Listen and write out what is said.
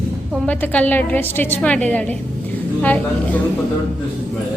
9 colour dress stitch ಮಾಡಿದ್ದಾಳೆ. ನಂಗೆ ಸ್ವಲ್ಪ ದೊಡ್ಡ ಸ್ಟಿಚ್ ಮಾಡಿದೆ.